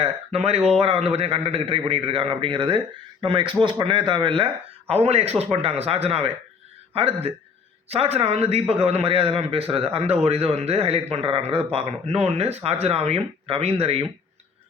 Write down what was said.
இந்த மாதிரி ஓவராக வந்து பார்த்தீங்கன்னா கண்டென்ட்டுக்கு ட்ரை பண்ணிகிட்டு இருக்காங்க அப்படிங்கிறது நம்ம எக்ஸ்போஸ் பண்ணவே தேவையில்லை. அவங்களே எக்ஸ்போஸ் பண்ணிட்டாங்க சாச்சனாவே. அடுத்து சாச்சனா வந்து தீபக்கை வந்து மரியாதைலாம் பேசுகிறது, அந்த ஒரு இதை வந்து ஹைலைட் பண்ணுறாங்கிறத பார்க்கணும். இன்னொன்று, சாச்சனாவையும் ரவீந்தரையும்.